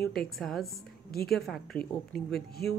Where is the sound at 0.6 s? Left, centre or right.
Left.